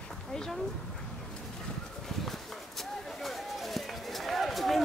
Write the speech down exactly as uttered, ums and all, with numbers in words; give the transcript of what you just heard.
Allez, Jean-Loup.